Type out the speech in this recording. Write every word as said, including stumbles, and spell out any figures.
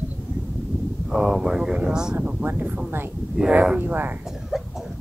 Oh my goodness. Hope you all have a wonderful night, Yeah. wherever you are.